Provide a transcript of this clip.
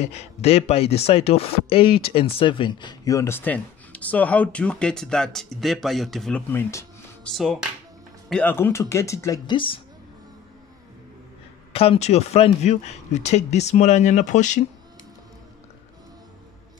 There by the side of 8 and 7, you understand? So how do you get that there by your development? So you are going to get it like this. Come to your front view, you take this smaller portion.